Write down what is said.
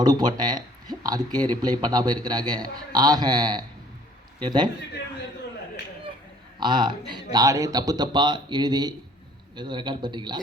மனு போட்டேன், அதுக்கே ரிப்ளை பண்ணாமல் இருக்கிறாங்க. ஆக என்ன நானே தப்பு தப்பாக எழுதி எதுவும் ரெக்கார்ட் பண்ணுறீங்களா?